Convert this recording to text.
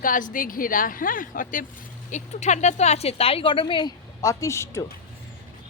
গাছ দিয়ে ঘেরা, হ্যাঁ, অতএব একটু ঠান্ডা তো আছে, তাই গরমে অতিষ্ঠ।